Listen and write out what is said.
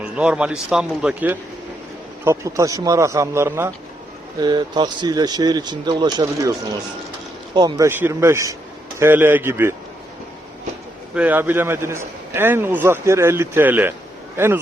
Normal İstanbul'daki toplu taşıma rakamlarına taksiyle şehir içinde ulaşabiliyorsunuz. 15-25 TL gibi. Veya bilemediniz en uzak yer 50 TL. En